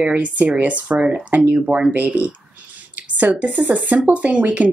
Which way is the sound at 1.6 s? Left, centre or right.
Centre.